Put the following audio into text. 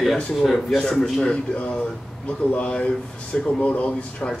Every single one. Yes Indeed, Look Alive, Sicko Mode, all these tracks.